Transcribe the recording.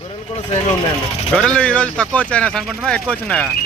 కూడా సేమే ఉన్నాయండి. గొర్రెలు ఈరోజు తక్కువ వచ్చాయని అనుకుంటున్నా, ఎక్కువ వచ్చినాయా?